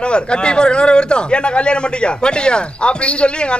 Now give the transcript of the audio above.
கட்டி போற கணவர் வருத்தம் என்ன கல்யாணம் பண்ணிக்க அப்படின்னு சொல்லி எங்க.